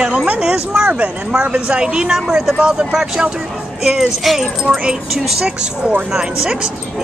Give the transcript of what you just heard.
Gentleman is Marvin, and Marvin's ID number at the Baldwin Park Shelter is A4826496.